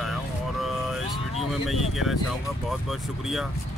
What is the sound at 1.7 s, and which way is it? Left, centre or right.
Speech, centre.